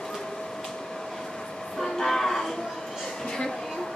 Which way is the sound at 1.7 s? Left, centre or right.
Centre.